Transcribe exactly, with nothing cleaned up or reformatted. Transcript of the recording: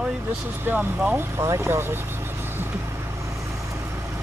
This is Dumbo. Bye, Charlie.